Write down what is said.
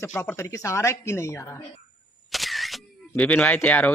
Proper तरीके से आ रहा है कि नहीं आ रहा है। विपिन भाई तैयार हो।